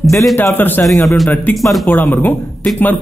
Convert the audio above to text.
Delete after sharing அப்படின்ற tick mark போடாம இருக்கும். Tick mark.